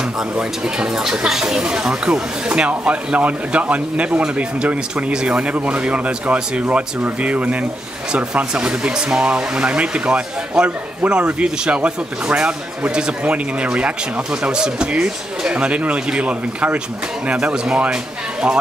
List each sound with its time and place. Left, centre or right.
0.4 s a man's voice: centre